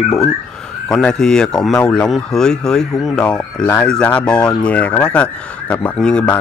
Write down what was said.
Con này thì có màu lông hơi hơi hung đỏ, lái da bò nhẹ các bác ạ. Các bác nhìn cái bản.